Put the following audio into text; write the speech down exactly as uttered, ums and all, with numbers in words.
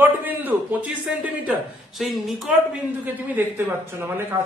বিন্দু পঁচিশ সেন্টিমিটার, সেই নিকট বিন্দুকে তুমি দেখতে পাচ্ছ না, মানে।